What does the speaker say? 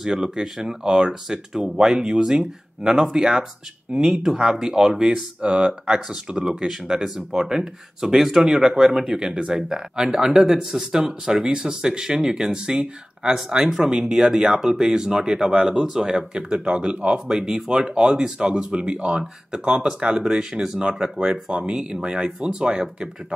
Your location or set to while using. None of the apps need to have the always access to the location. That is important. So based on your requirement, you can decide that. And under that system services section, you can see, as I'm from India, the Apple Pay is not yet available, so I have kept the toggle off. By default, all these toggles will be on. The compass calibration is not required for me in my iPhone, so I have kept it